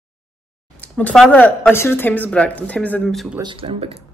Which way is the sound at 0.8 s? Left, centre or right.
Centre.